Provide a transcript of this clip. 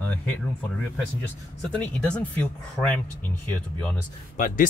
Headroom for the rear passengers. Certainly it doesn't feel cramped in here, to be honest, but this